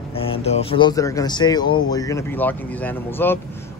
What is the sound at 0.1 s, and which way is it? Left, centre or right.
Speech, centre.